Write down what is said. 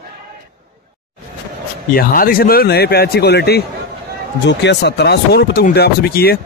यहाँ देखिए भाई नए प्याज की क्वालिटी जो कि 1700 रुपये तक क्विंटल आपसे बिकी है।